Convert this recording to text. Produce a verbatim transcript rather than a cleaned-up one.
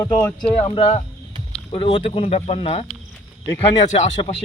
তো হচ্ছে আমরা ওতে কোনো ব্যাপার না, এখানে আছে আশেপাশে।